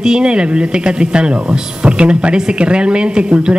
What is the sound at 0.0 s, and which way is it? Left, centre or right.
Speech, right.